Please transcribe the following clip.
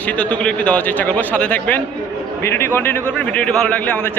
সেই তথ্যগুলো একটু দেওয়ার চেষ্টা করবো। সাথে থাকবেন, ভিডিওটি কন্টিনিউ করবেন। ভিডিওটি ভালো লাগলে আমাদের।